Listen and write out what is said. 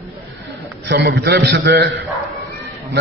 Θα μου επιτρέψετε.